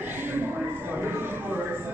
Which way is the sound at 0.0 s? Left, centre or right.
Right.